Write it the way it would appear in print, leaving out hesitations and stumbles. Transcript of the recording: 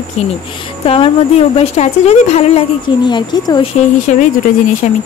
কিনি। তো আমার মধ্যে এই অভ্যাসটা আছে, যদি ভালো লাগে কিনি আর কি। তো সেই হিসেবেই দুটো জিনিস আমি।